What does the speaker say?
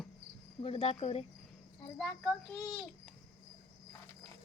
Good दाखव रे. अरे दाखव की.